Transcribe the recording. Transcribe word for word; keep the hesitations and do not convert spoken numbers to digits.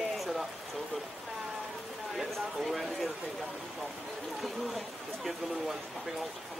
Sit up, it's all good. Let's all round together, feet up at the top. Just give the little ones, bring on, come.